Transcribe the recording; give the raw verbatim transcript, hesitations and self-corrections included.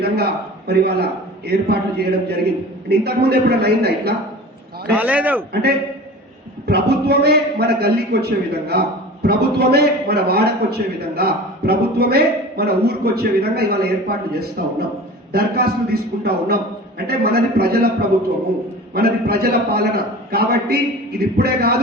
విధంగా మరి వాళ్ళ ఏర్పాట్లు చేయడం జరిగింది. అంటే ఇంతకుముందు ఎప్పుడైనా అయిందా ఇట్లా? కాలేదు. అంటే ప్రభుత్వమే మన గల్లీకి వచ్చే విధంగా, ప్రభుత్వమే మన వాడకు వచ్చే విధంగా, ప్రభుత్వమే మన ఊరికి వచ్చే విధంగా ఇవాళ ఏర్పాట్లు చేస్తా ఉన్నాం, దరఖాస్తులు తీసుకుంటా ఉన్నాం. అంటే మనది ప్రజల ప్రభుత్వము, మనది ప్రజల పాలన. కాబట్టి ఇది ఇప్పుడే కాదు.